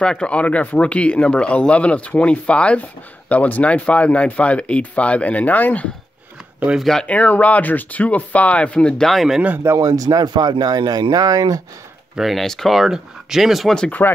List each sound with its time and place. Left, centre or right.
0.0 s speech: centre
6.8 s speech: centre
7.1 s speech: left
9.1 s speech: centre
9.8 s speech: right
12.2 s speech: centre
14.0 s speech: left